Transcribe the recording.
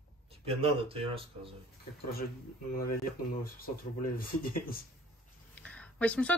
Тебе надо, ты и рассказывай. Как прожить многодетному на 800 рублей в день. 800.